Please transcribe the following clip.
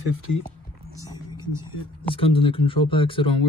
50. Let's see if we can see it. This comes in the control pack, so don't worry.